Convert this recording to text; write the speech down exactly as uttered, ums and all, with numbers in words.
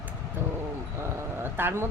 তো তার মধ্যে।